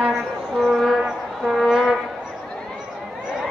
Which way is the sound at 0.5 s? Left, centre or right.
Centre.